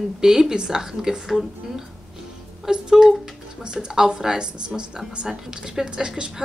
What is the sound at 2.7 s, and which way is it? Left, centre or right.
A woman's voice, centre.